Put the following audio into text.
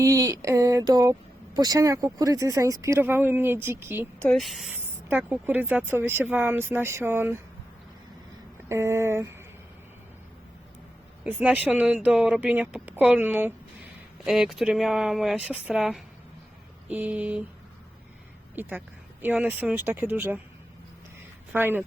I do posiania kukurydzy zainspirowały mnie dziki. To jest ta kukurydza, co wysiewałam z nasion do robienia popcornu, który miała moja siostra. I tak. I one są już takie duże. Fajne.